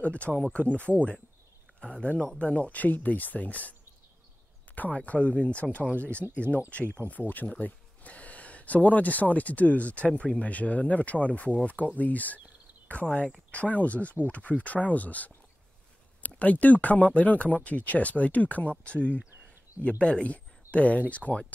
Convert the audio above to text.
At the time I couldn't afford it. They're not cheap, these things. Kayak clothing sometimes is not cheap, unfortunately. So what I decided to do as a temporary measure, I never tried them before, I've got these kayak trousers, waterproof trousers. They do come up, they don't come up to your chest, but they do come up to your belly there, and it's quite